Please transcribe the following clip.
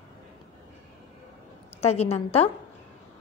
తగినంత.